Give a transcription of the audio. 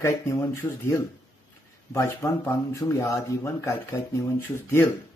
کتہِ نِوان چھُس دِل۔ بچپن پنُن چھُم یاد یِوان، کتہِ کتہِ نِوان چھُس دِل۔